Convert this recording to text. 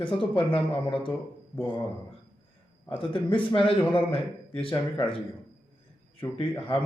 त्याचा तो परिणाम आम्हाला तो भोगावा लागला. आता ते मिसमॅनेज होणार नाही याची आम्ही काळजी घेऊ. शेवटी हा.